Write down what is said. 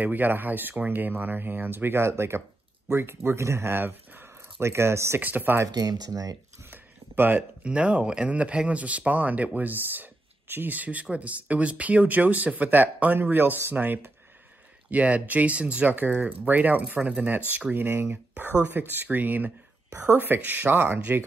We got a high scoring game on our hands. We got like a, we're gonna have like a 6-5 game tonight. But no, and then the Penguins respond. It was, geez, who scored this? It was P.O. Joseph with that unreal snipe. Yeah, Jason Zucker right out in front of the net screening. Perfect screen. Perfect shot on Jake.